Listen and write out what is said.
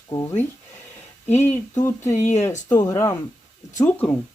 І тут є 100 грам цукру.